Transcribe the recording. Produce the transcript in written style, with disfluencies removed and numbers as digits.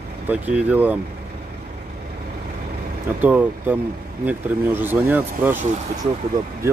Такие дела. А то там некоторые мне уже звонят, спрашивают, что, куда.